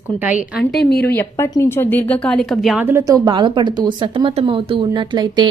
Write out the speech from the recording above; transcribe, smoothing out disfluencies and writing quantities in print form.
ఉంటాయి. అంటే మీరు ఎప్పటి నుంచో దీర్ఘకాలిక వ్యాధులతో బాధపడుతూ సతమతమవుతూ ఉన్నట్లయితే.